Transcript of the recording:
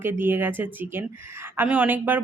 দিয়ে গেছে চিকেন। আমি অনেকবার।